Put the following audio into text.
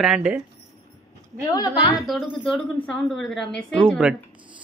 Brand. எவ்வளோப்பா? தொடுக்கு தொடுக்குன்னு sound வருதுடா. Message. True bread.